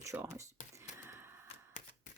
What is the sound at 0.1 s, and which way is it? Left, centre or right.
Speech, right.